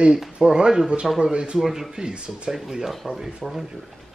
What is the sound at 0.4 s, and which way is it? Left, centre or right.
Speech, centre.